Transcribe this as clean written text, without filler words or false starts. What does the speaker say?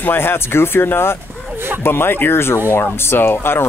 My hat's goofy or not, but my ears are warm, so I don't